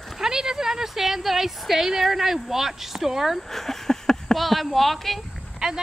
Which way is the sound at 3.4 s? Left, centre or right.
Centre.